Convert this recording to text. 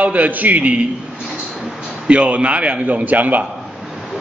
的距离有哪两种讲法？